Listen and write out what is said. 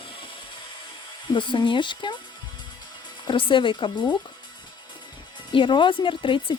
Босоніжки. Красивий каблук. І розмір 30.